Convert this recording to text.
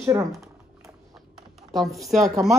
Вечером там вся команда.